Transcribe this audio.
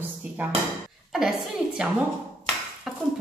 Rustica. Adesso iniziamo a comporre.